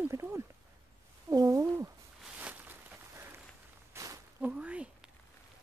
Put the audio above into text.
ไปนู่น โอ้ โอ้ย